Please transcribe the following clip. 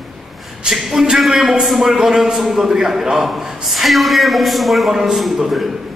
직분제도에 목숨을 거는 성도들이 아니라 사역에 목숨을 거는 성도들.